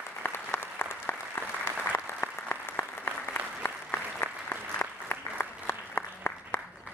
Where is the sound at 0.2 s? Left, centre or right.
Left.